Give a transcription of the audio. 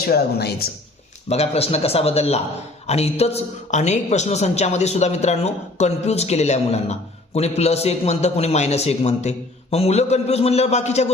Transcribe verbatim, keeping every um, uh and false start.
वेळा गुणायचं. बघा, प्रश्न कसा बदलला. आणि इथंच अनेक प्रश्नसंचामध्ये सुद्धा मित्रांनो, कन्फ्यूज केलेल्या आहे मुलांना. कोणी प्लस एक म्हणतं, कोणी मायनस एक म्हणते. मग मुलं कन्फ्यूज म्हणल्यावर बाकीच्या.